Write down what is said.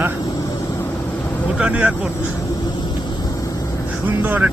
Bhutan airport সুন্দর।